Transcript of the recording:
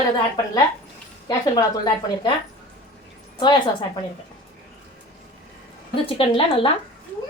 எதுவும் ஆட் பண்ணல. காஷ்மீர் மிளகாத்தூள் ஆட் பண்ணியிருக்கேன். Soya sauce add பண்ணியிருக்கேன். வந்து சிக்கனில் நல்லா.